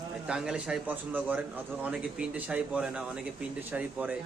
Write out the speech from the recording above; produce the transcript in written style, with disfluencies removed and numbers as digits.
টাঙ্গাইলের শাড়ি পছন্দ করেন, অথবা অনেকে প্রিন্টের শাড়ি পরে না, অনেকে প্রিন্টের শাড়ি পরে।